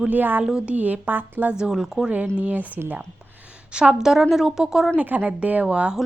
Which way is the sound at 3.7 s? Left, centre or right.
Centre.